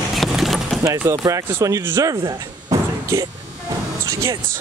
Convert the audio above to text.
Nice little practice one. You deserve that. That's what you get. That's what he gets.